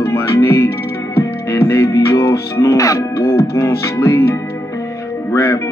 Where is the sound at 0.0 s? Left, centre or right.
Left.